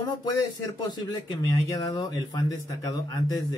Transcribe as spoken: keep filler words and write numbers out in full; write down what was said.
¿Cómo puede ser posible que me haya dado el fan destacado antes de